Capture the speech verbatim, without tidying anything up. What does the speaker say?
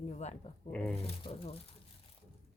อยู่บ้านปะ อืม ขอโทษ.